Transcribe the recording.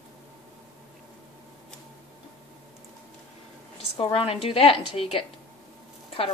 Just go around and do that until you get cut.